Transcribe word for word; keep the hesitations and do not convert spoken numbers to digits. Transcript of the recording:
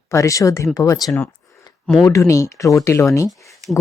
పరిశోధింపవచ్చును. మూఢుని రోటిలోని.